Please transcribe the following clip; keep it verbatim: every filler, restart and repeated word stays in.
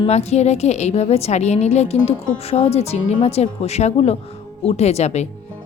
মাখিয়ে রেখে এইভাবে ছাড়িয়ে নিলে কিন্তু খুব সহজে চিংড়ি মাছের খোসাগুলো উঠে যাবে।